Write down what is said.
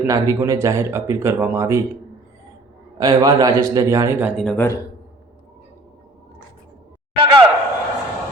નાગરિકોને જાહેર અપીલ કરવામાં આવી. અહેવાલ રાજેશ દરિયાણી, ગાંધીનગર. નગર.